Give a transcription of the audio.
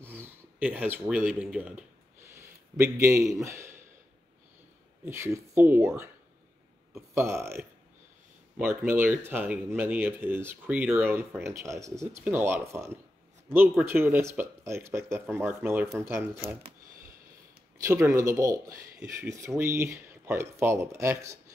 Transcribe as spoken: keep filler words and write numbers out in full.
It has really been good. Big Game, issue four of five. Mark Millar tying in many of his creator-owned franchises. It's been a lot of fun. A little gratuitous, but I expect that from Mark Millar from time to time. Children of the Vault, issue three, part of the Fall of X.